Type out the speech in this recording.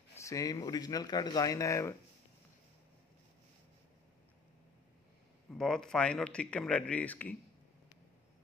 Same original का design है, बहुत फाइन और थिक एम्ब्रॉयडरी इसकी।